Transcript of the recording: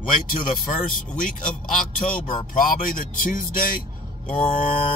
Wait till the first week of October, probably the Tuesday or